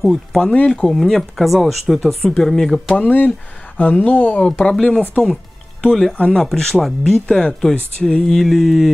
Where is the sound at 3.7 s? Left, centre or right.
Left.